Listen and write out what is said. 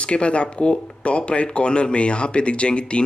उसके बाद आपको top right corner में यहाँ पे दिख जाएंगी तीन।